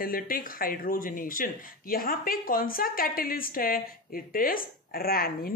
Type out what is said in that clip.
Catalytic hydrogenation. यहाँ पे कौन सा कैटलिस्ट है? It is Raney.